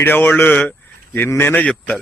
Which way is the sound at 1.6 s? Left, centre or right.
Left.